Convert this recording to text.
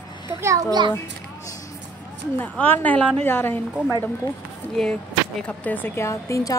तो क्या हो गया? आज नहलाने जा रहे हैं इनको, मैडम को। ये एक हफ्ते से क्या 3-4।